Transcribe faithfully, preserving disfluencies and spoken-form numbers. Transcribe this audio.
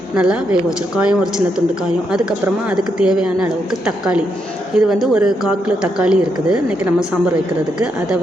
நல்லா வேக வச்சிரும். காயம் ஒரு சின்ன துண்டு காயம். அதுக்கப்புறமா அதுக்கு தேவையான அளவுக்கு தக்காளி, இது வந்து ஒரு கால் கிலோ தக்காளி இருக்குது இன்றைக்கி நம்ம சாம்பார் வைக்கிறதுக்கு. அதை.